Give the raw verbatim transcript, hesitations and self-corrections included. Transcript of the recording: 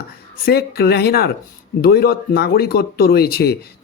শেখ রেহানার দ্বৈত নাগরিকত্ব রয়েছে।